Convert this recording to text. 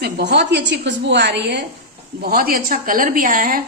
इसमें बहुत ही अच्छी खुशबू आ रही है, बहुत ही अच्छा कलर भी आया है।